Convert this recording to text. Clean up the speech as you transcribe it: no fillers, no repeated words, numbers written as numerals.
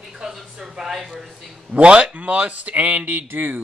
Because of Survivor to see. What must Andy do?